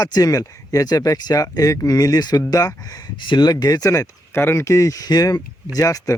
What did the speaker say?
5 ml, याच्यापेक्षा 1 मिलीसुद्धा शिल्लक घ्यायचं नाहीत, कारण की हे जास्त.